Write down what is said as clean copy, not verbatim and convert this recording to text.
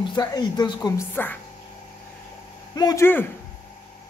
Ça et il danse comme ça. Mon Dieu!